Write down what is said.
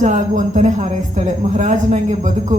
ಆಗು ಅಂತಾನೆ ಹಾರೈಸ್ತಾಳೆ. ಮಹಾರಾಜನಂಗೆ ಬದುಕು.